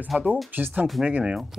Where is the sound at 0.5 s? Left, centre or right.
Right.